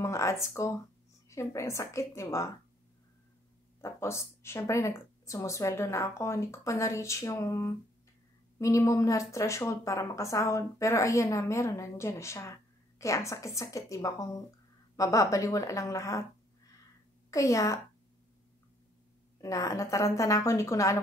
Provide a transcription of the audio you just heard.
Mga ads ko. Siyempre, ang sakit, di ba? Tapos, siyempre, sumusweldo na ako. Hindi ko pa na-reach yung minimum na threshold para makasahod. Pero ayan na, meron na, nandiyan na siya. Kaya ang sakit-sakit, di ba, kung mababaliwala lang lahat. Kaya, nataranta na ako, hindi ko na alam.